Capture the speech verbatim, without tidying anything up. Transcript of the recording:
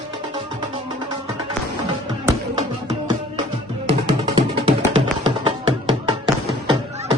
(no speech)